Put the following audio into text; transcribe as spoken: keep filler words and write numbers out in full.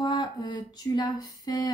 Euh, tu l'as fait.